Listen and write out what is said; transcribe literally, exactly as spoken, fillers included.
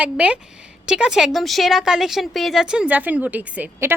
থাকবে, ঠিক আছে? একদম সেরা কালেকশন পেয়ে যাচ্ছেন জাফিন বুটিক্সে। এটা।